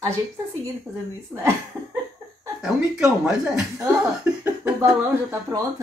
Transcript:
A gente tá seguindo fazendo isso, né? É um micão, mas é. O balão já tá pronto.